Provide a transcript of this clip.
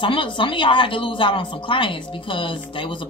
Some of y'all had to lose out on some clients because they was a